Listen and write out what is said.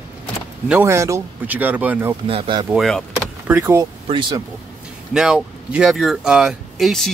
No handle, but you got a button to open that bad boy up. Pretty cool, pretty simple. Now, you have your AC.